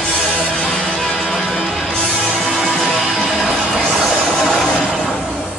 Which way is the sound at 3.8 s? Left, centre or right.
Centre.